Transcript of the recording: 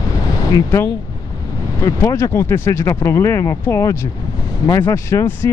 Então, pode acontecer de dar problema? Pode, mas a chance